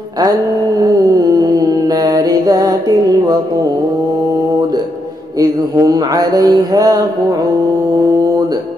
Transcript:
النار ذات الوقود إذ هم عليها قعود.